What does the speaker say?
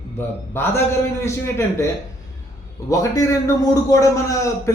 బాధాకరమైన విషయం ఏంటంటే 1, 2, 3 కూడా మన